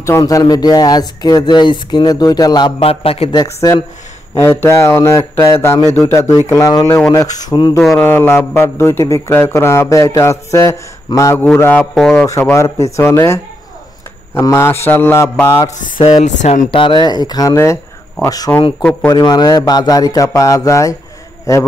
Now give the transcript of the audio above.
চঞ্চল মিডিয়ায় আজকে যে স্ক্রিনে দুইটা লাভবার্ড পাখি দেখছেন, এটা অনেকটা দামে, দুইটা দুই কালার হলে অনেক সুন্দর লাভবার্ড দুইটি বিক্রয় করা হবে। এটা হচ্ছে মাগুরা পৌরসভার পিছনে মাশাআল্লাহ বার্ড সেল সেন্টারে। এখানে অসংখ্য পরিমাণে বাজারিকা পাওয়া যায়।